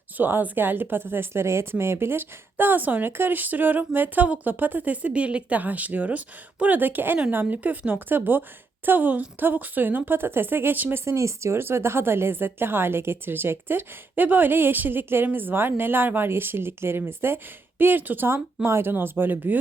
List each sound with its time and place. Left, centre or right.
0.2 s a woman's voice: right
11.0 s a woman's voice: right